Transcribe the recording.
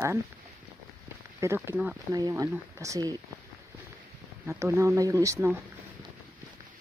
Pero kinuha ko na yung ano kasi natunaw na yung snow.